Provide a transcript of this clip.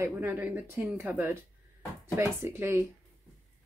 We're now doing the tin cupboard to basically